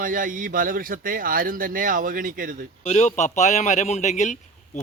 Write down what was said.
ഈ ഫലവൃക്ഷത്തെ ആരും തന്നെ അവഗണിക്കരുത്. ഒരു പപ്പായ മരമുണ്ടെങ്കിൽ.